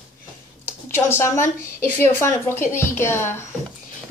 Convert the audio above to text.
John Sandman, if you're a fan of Rocket League,